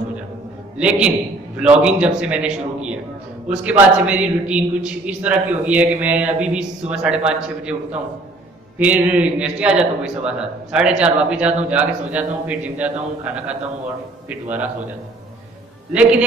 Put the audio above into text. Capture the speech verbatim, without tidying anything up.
सो जाता हूँ। लेकिन व्लॉगिंग जब से मैंने शुरू की है उसके बाद से मेरी रूटीन कुछ इस तरह की हो गई है कि मैं अभी भी सुबह साढ़े पाँच छः बजे उठता हूँ, फिर यूनिवर्सिटी आ जाता हूँ वही सवा सात, साढ़े चार वापस जाता हूँ, जाके सो जाता हूँ, फिर जिम जाता हूँ, खाना खाता हूँ और फिर दोबारा सो जाता हूँ। लेकिन।